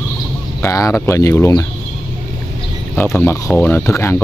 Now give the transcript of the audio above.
Cá rất là nhiều luôn nè. Ở phần mặt hồ nè, thức ăn.